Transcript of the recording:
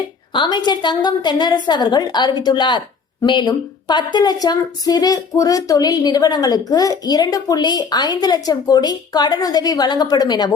அமைச்சர் தங்கம் தென்னரசு அவர்கள் அறிவித்துள்ளார். மேலும் 10 லட்சம் சிறு குறு தொழில் நிறுவனங்களுக்கு 2.5 லட்சம் கோடி கடனுதவி வழங்கப்படும் எனவும்.